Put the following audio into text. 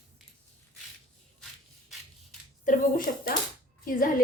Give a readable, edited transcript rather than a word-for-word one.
तर बघू शकता ही झाले.